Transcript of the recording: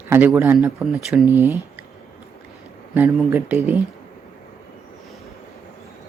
అది కూడా అన్నపూర్ణ చున్నీయే, నడుము గట్టేది.